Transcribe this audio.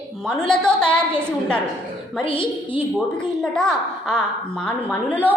మనులతో తయారు చేసి ఉంటారు. మరి ఈ గోపిక ఇల్లట ఆ మనులలో.